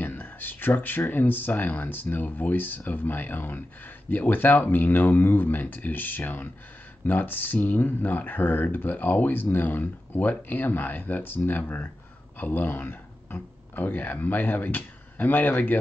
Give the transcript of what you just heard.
Structure in silence, no voice of my own. Yet without me no movement is shown. Not seen, not heard, but always known. What am I that's never alone? Okay, I might have a guess.